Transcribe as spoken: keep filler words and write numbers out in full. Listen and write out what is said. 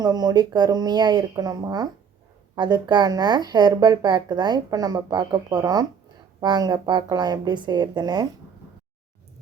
உங்கள் முடி கருமையாக இருக்கணுமா? அதுக்கான ஹெர்பல் பேக்கு தான் இப்போ நம்ம பார்க்க போகிறோம். வாங்க பார்க்கலாம் எப்படி செய்கிறதுன்னு.